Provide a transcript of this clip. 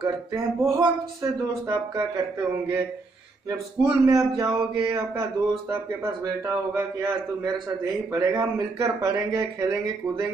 करते हैं, बहुत से दोस्त आपका करते होंगे। जब स्कूल में आप जाओगे, आपका दोस्त आपके पास बैठा होगा कि यार तू मेरे साथ यही पढ़ेगा, हम मिलकर पढ़ेंगे, खेलेंगे, कूदेंगे।